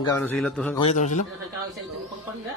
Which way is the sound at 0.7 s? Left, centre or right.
Centre.